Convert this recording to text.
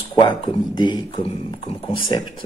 Quoi comme idée, comme concept?